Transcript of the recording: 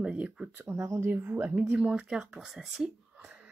Il m'a dit, écoute, on a rendez-vous à midi moins le quart pour Sassy.